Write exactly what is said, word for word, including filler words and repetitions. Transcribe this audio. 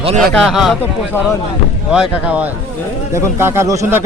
কাকা, হ্যাঁ হয় কাকা হয়। দেখুন কাকা রসুনটা।